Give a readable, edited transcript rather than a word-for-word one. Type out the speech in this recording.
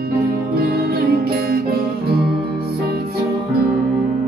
No I can be so strong.